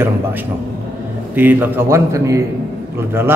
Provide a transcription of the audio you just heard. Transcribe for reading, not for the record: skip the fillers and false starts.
Rangbah shnong. Te la ka wan kane, lada lah.